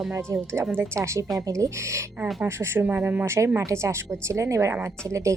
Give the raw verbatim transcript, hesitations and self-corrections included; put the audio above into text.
আমরা যেহেতু আমাদের চাষি ফ্যামিলি, আমার শ্বশুর মশাই মাঠে চাষ করছিলেন। এবার আমার ছেলে।